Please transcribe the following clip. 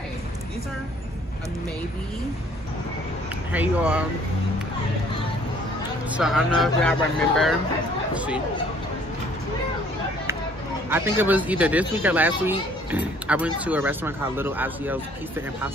These are a maybe. Hey y'all. So I don't know if y'all remember. Let's see. I think it was either this week or last week. I went to a restaurant called Little Azio's Pizza and Pasta.